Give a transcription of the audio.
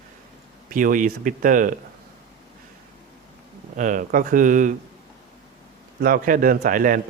PoE splitter ก็คือ เราแค่เดินสายแลน